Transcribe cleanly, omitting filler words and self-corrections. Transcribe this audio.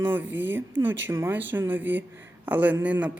Нові, ну чи майже нові, але не на.